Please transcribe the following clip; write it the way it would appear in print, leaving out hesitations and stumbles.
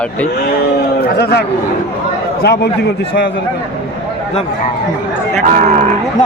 আচ্ছা যাক, যা বলছি বলছি 6000 যান।